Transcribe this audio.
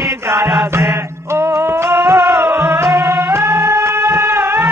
जा रहा से। ओ।